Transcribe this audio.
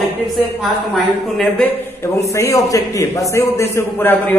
ସେ ଫାଷ୍ଟ ମାଇଣ୍ଡକୁ ନେବେ ଏବଂ ସେଇ ଅବଜେକ୍ଟିଭ ବା ସେଇ ଉଦ୍ଦେଶ୍ୟକୁ ପୁରା କରିବା।